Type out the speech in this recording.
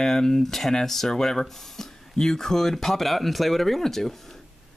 Tennis or whatever, you could pop it out and play whatever you wanted to.